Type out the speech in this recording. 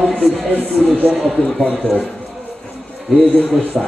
Endziele schon auf dem Konto. Wir sind gespannt.